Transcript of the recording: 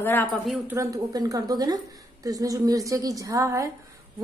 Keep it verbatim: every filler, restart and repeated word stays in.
अगर आप अभी तुरंत ओपन कर दोगे ना तो इसमें जो मिर्चे की झाग है।